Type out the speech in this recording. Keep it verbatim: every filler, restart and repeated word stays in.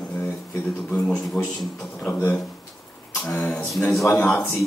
Kiedy to były możliwości tak naprawdę sfinalizowania akcji.